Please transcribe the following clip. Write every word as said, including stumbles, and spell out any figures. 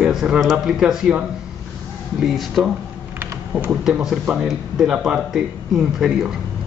Voy a cerrar la aplicación. Listo. Ocultemos el panel de la parte inferior.